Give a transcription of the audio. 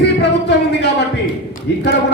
ప్రభుత్వం ఉంది కాబట్టి ఇక్కడ కూడా.